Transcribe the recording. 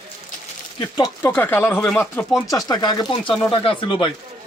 কি টকটকা কালার হবে, মাত্র 50 টাকা। আগে 55 টাকা ছিল ভাই।